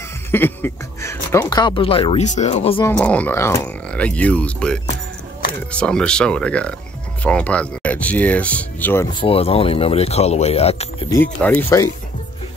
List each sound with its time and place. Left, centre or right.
0.3 s speech: centre; by 2.8 s left
2.8 s speech: centre; by 11.1 s left
11.4 s speech: centre